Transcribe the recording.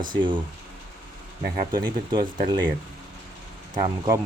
ซิล นะครับ ตัวนี้เป็นตัวสแตนเลส ทำก็